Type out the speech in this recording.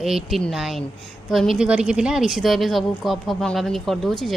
89। ତ ଏମିତି କରିକି ଥିଲା। ରିଷି ତ ଏବେ ସବୁ କପ୍ ଫପ୍ ଭଙ୍ଗା ଭଙ୍ଗି କରିଦେଉଛି।